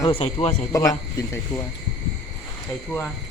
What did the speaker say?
เออ ใส่ถั่ว ใส่ถั่ว บ่มักกินใส่ถั่ว ใส่ถั่ว